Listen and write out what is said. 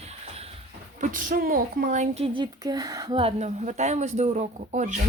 Під шумок, маленькі дітки. Ладно, вертаємось до уроку. Отже,